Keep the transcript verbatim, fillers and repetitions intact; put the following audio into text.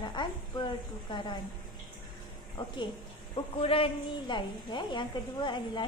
Pertukaran. Okey, ukuran nilai ya. Yang kedua adalah